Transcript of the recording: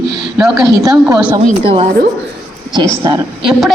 లోకహితం కోసము ఇంకా వారు చేస్తారు. ఎప్పుడైతే